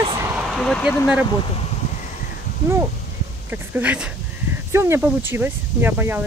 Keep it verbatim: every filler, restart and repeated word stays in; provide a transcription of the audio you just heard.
И вот еду на работу. Ну, как сказать, все у меня получилось. Я боялась.